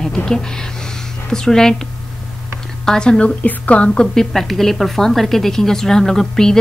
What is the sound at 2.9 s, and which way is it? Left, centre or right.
Speech, centre.